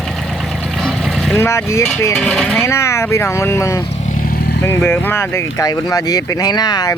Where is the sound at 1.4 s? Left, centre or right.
Left.